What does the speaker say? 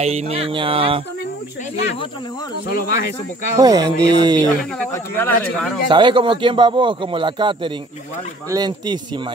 Ay, niña. Solo baje su bocado. Wendy. ¿Sabes cómo quién va vos? Como la Katherine. Lentísima.